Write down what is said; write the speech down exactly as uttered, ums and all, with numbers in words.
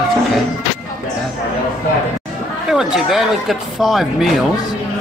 That's okay. It wasn't too bad. We've got five meals.